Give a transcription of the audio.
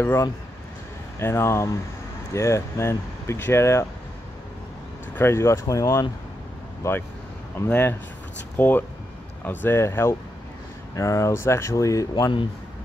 Everyone. And yeah, man, big shout out to Krazy Guy 21. Like, I'm there for support. I was there to help. You know, I was actually one.